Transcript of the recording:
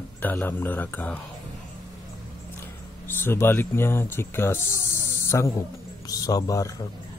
dalam neraka. Sebaliknya, jika sanggup sabar.